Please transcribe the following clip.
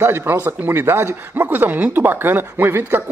Para nossa comunidade, uma coisa muito bacana, um evento que